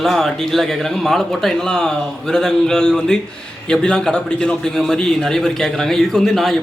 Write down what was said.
எல்லாம் டீட்டெயிலாக கேட்குறாங்க. மாலை போட்டால் என்னெல்லாம் விரதங்கள் வந்து எப்படிலாம் கடைப்பிடிக்கணும் அப்படிங்கிற மாதிரி நிறைய பேர் கேட்குறாங்க. இதுக்கு வந்து நான்